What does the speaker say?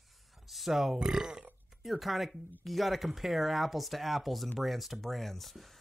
So you got to compare apples to apples and brands to brands.